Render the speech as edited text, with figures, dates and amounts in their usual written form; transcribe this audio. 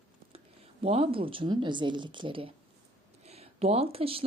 Boğa burcunun özellikleri. Doğal taşlar.